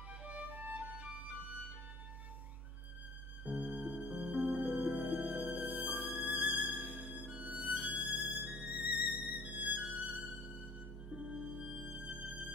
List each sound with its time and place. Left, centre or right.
0.2 s music: right
3.4 s music: right
11.1 s music: centre; by 12.5 s right